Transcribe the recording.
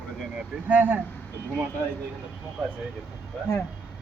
হ্যাঁ হ্যাঁ। ধোঁয়াটা এই যে এখানে থোক আছে, এই যে থোকটা। হ্যাঁ।